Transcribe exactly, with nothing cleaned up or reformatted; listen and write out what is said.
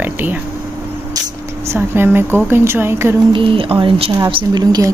बैठी है। साथ में मैं कोक एंजॉय करूँगी और इंशाल्लाह आपसे मिलूँगी।